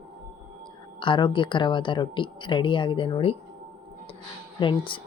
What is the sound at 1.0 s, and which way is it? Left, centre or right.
Speech, left.